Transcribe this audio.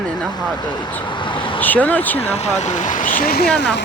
Нагадують. Щоночі нагадують, щодня нагадують.